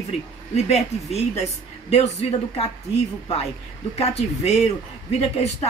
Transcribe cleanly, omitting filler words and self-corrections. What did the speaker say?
Liberte vidas, Deus, vida do cativo, Pai, do cativeiro, vida que está